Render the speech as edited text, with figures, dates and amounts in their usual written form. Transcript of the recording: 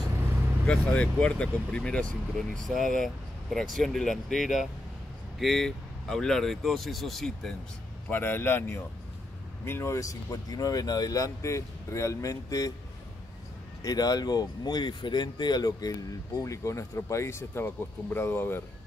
Caja de cuarta con primera sincronizada, tracción delantera, que hablar de todos esos ítems para el año 1959 en adelante realmente era algo muy diferente a lo que el público de nuestro país estaba acostumbrado a ver.